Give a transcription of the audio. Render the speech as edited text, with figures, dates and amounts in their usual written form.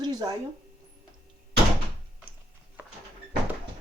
Зрізаю.